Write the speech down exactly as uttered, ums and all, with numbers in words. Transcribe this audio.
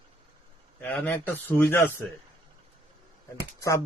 এখানে একটা সুইচ আছে, চাপ।